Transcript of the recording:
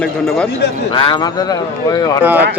অনেক ধন্যবাদ। আমাদের ওই। আচ্ছা।